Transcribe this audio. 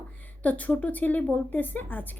তো ছোট ছেলে বলতেছে আজকে।